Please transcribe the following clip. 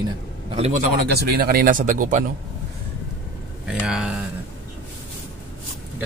Nakalimutan ko ng gasolina kanina sa Dagupan, no? Kaya.